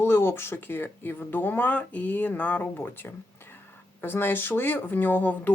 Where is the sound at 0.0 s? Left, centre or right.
Left.